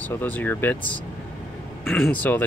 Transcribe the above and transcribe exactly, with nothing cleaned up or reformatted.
So those are your bits. So the